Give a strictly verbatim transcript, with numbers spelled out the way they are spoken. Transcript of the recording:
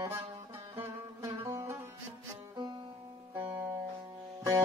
(no speech)